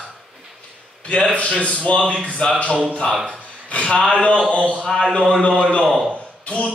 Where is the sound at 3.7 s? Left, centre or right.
Left.